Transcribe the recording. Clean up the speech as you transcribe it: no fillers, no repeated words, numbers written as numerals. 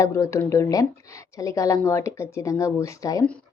Growth ఉంటుండే. చలికాలం కాబట్టి ఖచ్చితంగా పూస్తాయి.